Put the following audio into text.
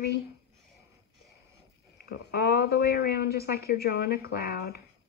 Go all the way around just like you're drawing a cloud.